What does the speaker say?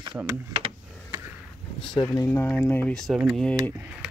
Something 79, maybe 78.